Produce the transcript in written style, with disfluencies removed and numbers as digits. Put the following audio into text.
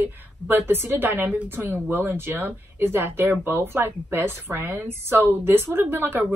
But to see the dynamic between Will and Jem is that they're both like best friends. So this would have been like a